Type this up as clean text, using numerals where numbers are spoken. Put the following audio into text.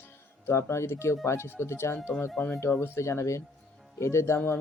তো আপনারা যদি কেউ পারচেস করতে চান তো আমার কমেন্টে অবশ্যই জানাবেন। এদের দামও আমি।